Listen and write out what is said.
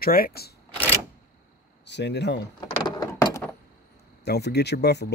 Tracks, send it home. Don't forget your buffer.